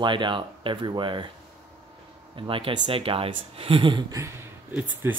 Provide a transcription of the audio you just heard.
Light out everywhere. And like I said, guys, it's the